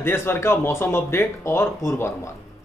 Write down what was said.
देश भर का मौसम अपडेट और पूर्वानुमान।